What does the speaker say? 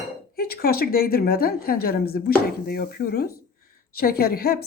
Hiç kaşık değdirmeden tenceremizi bu şekilde yapıyoruz. Şekeri hep.